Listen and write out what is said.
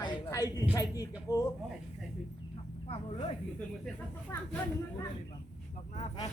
ใช่กี่ ใช่กี่กับโอ้ ว่าเลย